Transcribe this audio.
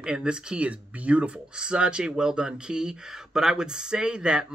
And this key is beautiful. Such a well-done key. But I would say that